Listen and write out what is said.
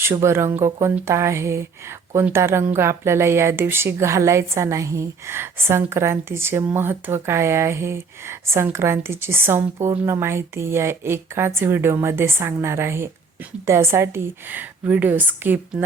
शुभ रंग कोणता आहे, कोणता रंग आपल्याला या दिवशी घालायचा नाही, संक्रांतीचे महत्त्व काय आहे, संक्रांतीची संपूर्ण माहिती या एकाच व्हिडिओमध्ये सांगणार आहे. त्यासाठी व्हिडिओ स्किप न